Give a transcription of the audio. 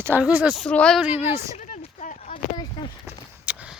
Arkadaşlar Survivor gibiyiz. Arkadaşlar.